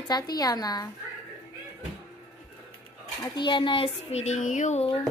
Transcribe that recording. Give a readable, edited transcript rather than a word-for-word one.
It's Ate Yana. Ate Yana is feeding you.